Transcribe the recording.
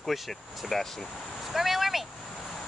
Squish it, Sebastian. Squirmy wormy.